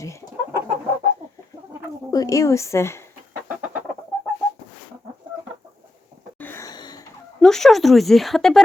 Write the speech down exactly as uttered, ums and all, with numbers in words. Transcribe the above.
І усе. Ну що ж, друзі, а тепер.